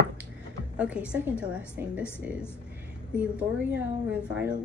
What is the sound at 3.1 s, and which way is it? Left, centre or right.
Speech, centre.